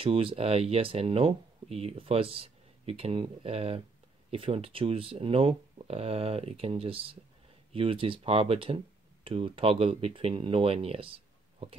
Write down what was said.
Choose yes and no. First you can, if you want to choose no, you can just use this power button to toggle between no and yes.